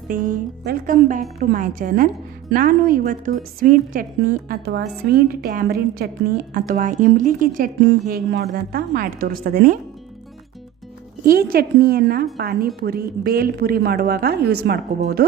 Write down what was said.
Welcome back to my channel. ನಾನು ಇವತ್ತು sweet chutney ಅಥವಾ ಸ್ವೀಟ್ ಟ್ಯಾಮರಿನ್ ಚಟ್ನಿ ಅಥವಾ ಇಮ್ಲಿಗಿ ಚಟ್ನಿ ಹೇಗೆ ಮಾಡೋದಂತ ಮಾಡಿ ತೋರಿಸ್ತದೇನೆ. ಈ ಚಟ್ನಿಯನ್ನು ಪಾನಿಪುರಿ, ಬೇಲ್ಪುರಿ ಮಾಡುವಾಗ ಯೂಸ್ ಮಾಡ್ಕೋಬೋದು.